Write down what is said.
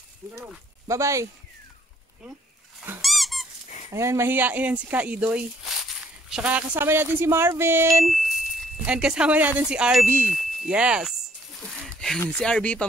Bye-bye. Ayan, mahiyain si Kaidoy. Tsaka kasama natin si Marvin. And kasama natin si RB. Yes. Si RB pa.